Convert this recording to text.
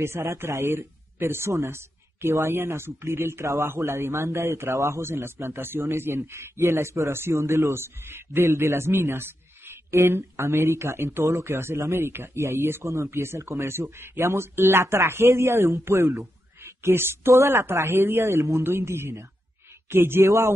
Empezar a traer personas que vayan a suplir el trabajo, la demanda de trabajos en las plantaciones y en la exploración de las minas en América, en todo lo que va a ser la América. Y ahí es cuando empieza el comercio, digamos, la tragedia de un pueblo, que es toda la tragedia del mundo indígena, que lleva a